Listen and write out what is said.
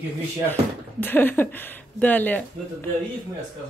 Вещах. Да. Далее. Ну, это для рифмы, я сказал.